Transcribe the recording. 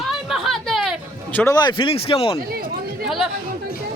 ছোট ভাই, ফিলিংস কেমন?